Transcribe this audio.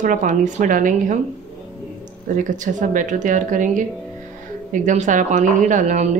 थोड़ा पानी इसमें डालेंगे हम और एक अच्छा सा बैटर तैयार करेंगे। एकदम सारा पानी नहीं डालना हमने।